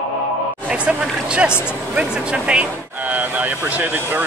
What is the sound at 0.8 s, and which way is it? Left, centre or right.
Speech, centre.